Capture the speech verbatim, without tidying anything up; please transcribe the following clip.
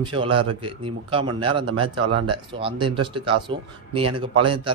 நிமிஷம் விளாட்றதுக்கு நீ முக்கால் மணி நேரம் அந்த மேட்சை விளாண்ட. ஸோ அந்த இன்ட்ரெஸ்ட்டு காசும் நீ எனக்கு பழைய தர.